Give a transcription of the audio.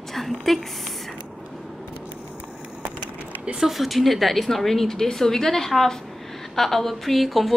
Cantik. It's so fortunate that it's not raining today. So we're gonna have our pre-convo.